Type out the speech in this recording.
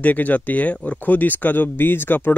दे के जाती है और खुद इसका जो बीज का प्रोडक्ट।